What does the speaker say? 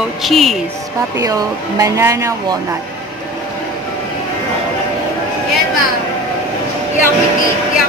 Cheese, papio, banana, walnut. Yan, ma'am. Yucky.